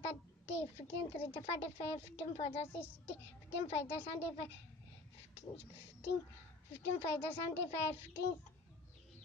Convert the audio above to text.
30, 15 3 45, 15 4 60, 15 5 75, 15 5 75, 15.